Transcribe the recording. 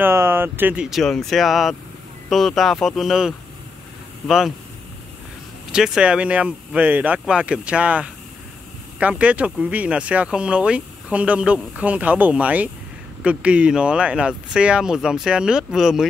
Trên thị trường xe Toyota Fortuner. Vâng, chiếc xe bên em về đã qua kiểm tra, cam kết cho quý vị là xe không lỗi, không đâm đụng, không tháo bổ máy. Cực kỳ nó lại là xe một dòng xe lướt vừa mới.